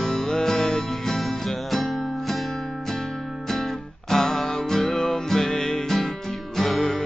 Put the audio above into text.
Let you down. I will make you hurt.